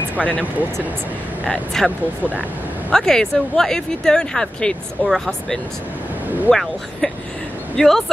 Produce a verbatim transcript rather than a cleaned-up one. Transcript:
It's quite an important uh, temple for that. Okay, so what if you don't have kids or a husband? Well, you also